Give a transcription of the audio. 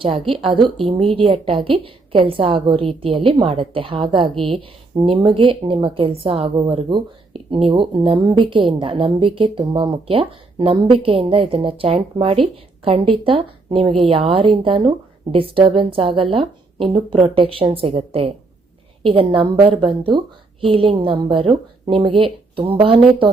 ಆಗಿ ಅದು ಇಮಿಡಿಯೇಟಾಗಿ ಕೆಲಸ ಆಗೋ ರೀತಿಯಲ್ಲಿ ಮಾಡುತ್ತೆ. ಹಾಗಾಗಿ ನಿಮಗೆ ನಿಮ್ಮ ಕೆಲಸ ಆಗೋವರೆಗೂ ನೀವು ನಂಬಿಕೆಯಿಂದ, ನಂಬಿಕೆ ತುಂಬ ಮುಖ್ಯ, ನಂಬಿಕೆಯಿಂದ ಇದನ್ನು ಚಾಂಟ್ ಮಾಡಿ. ಖಂಡಿತ ನಿಮಗೆ ಯಾರಿಂದನೂ ಡಿಸ್ಟರ್ಬೆನ್ಸ್ ಆಗಲ್ಲ, ಇನ್ನು ಪ್ರೊಟೆಕ್ಷನ್ ಸಿಗುತ್ತೆ. ಈಗ ನಂಬರ್ ಬಂದು ಹೀಲಿಂಗ್ ನಂಬರು. ನಿಮಗೆ ತುಂಬಾ.